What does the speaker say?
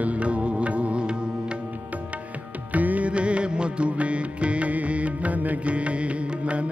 ಬೇರೆ ಮದುವೆಗೆ ನನಗೆ.